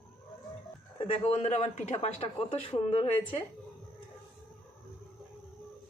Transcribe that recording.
তো দেখো বন্ধুরা, আমার পিঠা পাঁচটা কত সুন্দর হয়েছে।